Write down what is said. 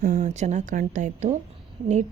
ಚೆನ್ನಾಗಿ ಕಾಣ್ತಾಯಿತ್ತು. ನೀಟ್.